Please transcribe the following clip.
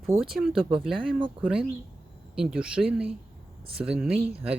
Потім додаємо куриний, індюшиний, свиний,